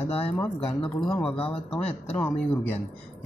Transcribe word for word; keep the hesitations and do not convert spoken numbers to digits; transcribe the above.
ආදායමක් ගන්න පුළුවන් වගාවක් තමයි ඇත්තටම අමු ඉඟුරු කියන්නේ.